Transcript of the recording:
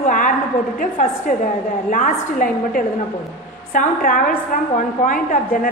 ஏர்னு போட்டுட்டு first last line மட்டும் எழுதுனா போதும். Sound travels from one point of.